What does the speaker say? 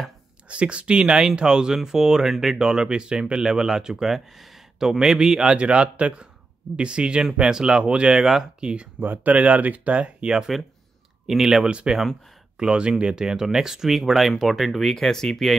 $69,400 पे इस टाइम पे लेवल आ चुका है। तो मे भी आज रात तक डिसीजन फैसला हो जाएगा कि 72,000 दिखता है या फिर इन्हीं लेवल्स पे हम क्लोजिंग देते हैं। तो नेक्स्ट वीक बड़ा इंपॉर्टेंट वीक है, CPI।